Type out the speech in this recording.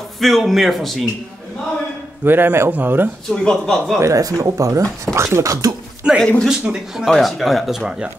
Veel meer van zien. Wil je daarmee ophouden? Sorry, wat? Wil je daar even mee ophouden? Achterlijk gedoe. Nee. Je moet rustig doen. Ik kom Oh ja, dat is waar. Ja.